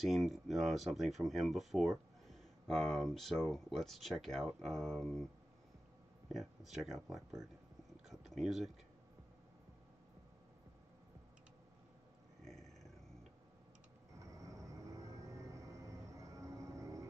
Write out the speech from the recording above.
Seen something from him before. So let's check out, Blackbird. Cut the music. And